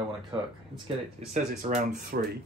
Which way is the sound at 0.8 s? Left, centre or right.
Right.